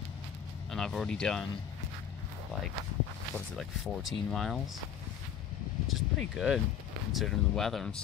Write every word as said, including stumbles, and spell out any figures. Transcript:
And I've already done like, what is it, like fourteen miles? Which is pretty good considering the weather and